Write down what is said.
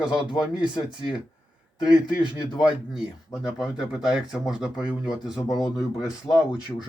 Казав, 2 місяці, 3 тижні, 2 дні. Мене, пам'ятає, питає, як це можна порівнювати з обороною Бреславу, чи вже.